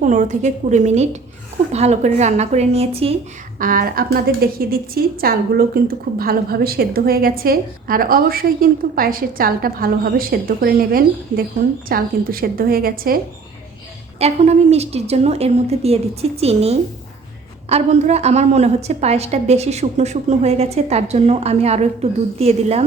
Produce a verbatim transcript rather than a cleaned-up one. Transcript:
পনেরো থেকে কুড়ি মিনিট খুব ভালো করে রান্না করে নিয়েছি। আর আপনাদের দেখিয়ে দিচ্ছি, চালগুলো কিন্তু খুব ভালোভাবে সেদ্ধ হয়ে গেছে। আর অবশ্যই কিন্তু পায়েসের চালটা ভালোভাবে সেদ্ধ করে নেবেন। দেখুন, চাল কিন্তু সেদ্ধ হয়ে গেছে। এখন আমি মিষ্টির জন্য এর মধ্যে দিয়ে দিচ্ছি চিনি। আর বন্ধুরা, আমার মনে হচ্ছে পায়েসটা বেশি শুকনো শুকনো হয়ে গেছে, তার জন্য আমি আরও একটু দুধ দিয়ে দিলাম।